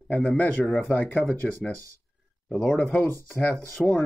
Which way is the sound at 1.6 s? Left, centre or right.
Centre.